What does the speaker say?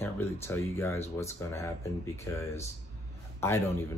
Can't really tell you guys what's going to happen because I don't even